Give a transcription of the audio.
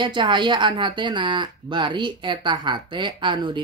Cahayaan hatena bari eta hate anu.